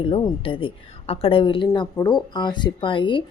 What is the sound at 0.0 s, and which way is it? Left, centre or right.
A woman's voice, left.